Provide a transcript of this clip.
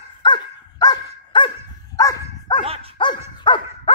Watch.